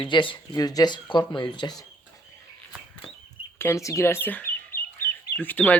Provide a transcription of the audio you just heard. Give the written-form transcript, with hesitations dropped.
Yüzeceğiz, yüzeceğiz. Korkma, yüzeceğiz. Kendisi girerse büyük ihtimal.